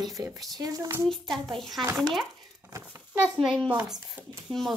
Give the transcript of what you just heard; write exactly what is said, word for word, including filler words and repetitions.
My favorite children, we start by hands in here. That's my most most.